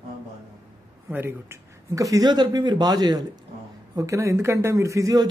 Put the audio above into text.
బాగానే ఉంది. Very good. ఇంకా ఫిజియోథెరపీ మీరు బాగా చేయాలి, ఓకేనా? ఎందుకంటే మీరు ఫిజియో